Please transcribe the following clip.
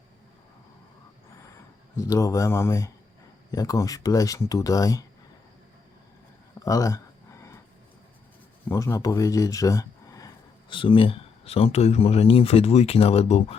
Zdrowe, mamy jakąś pleśń tutaj, ale można powiedzieć, że w sumie są to już może nimfy dwójki nawet, bo